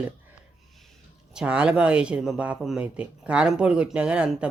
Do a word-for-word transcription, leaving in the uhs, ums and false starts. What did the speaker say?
చాలా బాగా చేసేది మా బాపమ్మ అయితే. కారం పొడి కొట్టినా కానీ అంత.